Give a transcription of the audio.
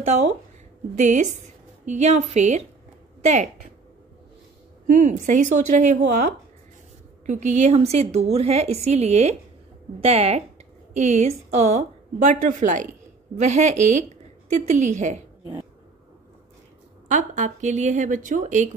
बताओ, दिस या फिर दैट? सही सोच रहे हो आप, क्योंकि ये हमसे दूर है, इसीलिए that is a butterfly, वह एक तितली है। अब आपके लिए है बच्चों एक।